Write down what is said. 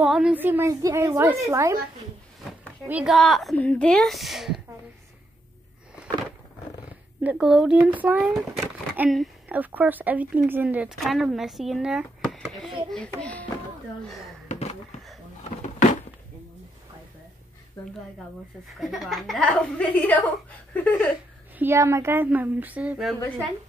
Want to see my DIY slime? We got this Nickelodeon slime, and of course everything's in there. It's kind of messy in there. Remember I got one subscriber on that video. Yeah, my guy, my Remember, Shen?